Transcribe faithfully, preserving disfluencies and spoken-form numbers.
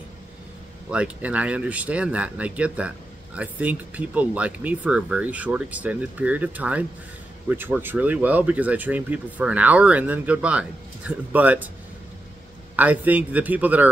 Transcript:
Like, and I understand that and I get that. I think people like me for a very short extended period of time, which works really well because I train people for an hour and then goodbye. But I think the people that are